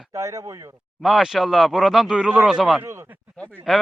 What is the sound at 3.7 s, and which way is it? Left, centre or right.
Speech, centre.